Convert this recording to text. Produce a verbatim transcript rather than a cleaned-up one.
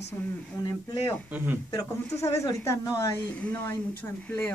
un, un empleo. Ujú. Pero como tú sabes, ahorita no hay, no hay mucho empleo.